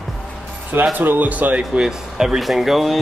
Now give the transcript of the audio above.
So that's what it looks like with everything going.